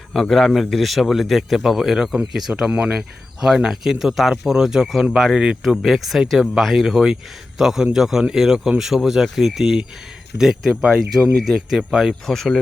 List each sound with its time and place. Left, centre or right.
0.1 s a man's voice: centre
2.6 s speech: right
2.9 s a man's voice: centre
11.8 s speech: centre
12.2 s speech: centre